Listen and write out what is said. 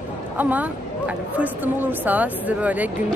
Ama yani fırsatım olursa size böyle gün.